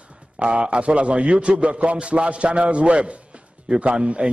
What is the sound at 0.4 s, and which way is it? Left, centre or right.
A man's voice, right.